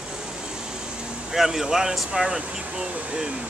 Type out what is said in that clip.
I got to meet a lot of inspiring people and